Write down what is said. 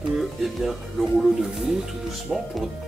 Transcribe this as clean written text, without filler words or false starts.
Peu, eh bien, le rouleau de vous, tout doucement, pour